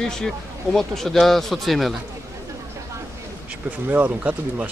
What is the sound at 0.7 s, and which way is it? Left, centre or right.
Speech, centre.